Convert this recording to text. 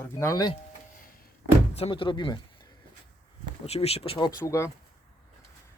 Oryginalny. Co my tu robimy? Oczywiście poszła obsługa.